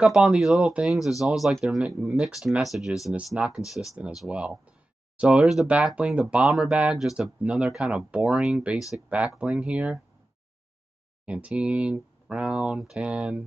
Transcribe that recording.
Up on these little things, it's almost like they're mixed messages and it's not consistent as well. So here's the back bling, the Bomberbag, just another kind of boring basic back bling here. Canteen, brown, tan.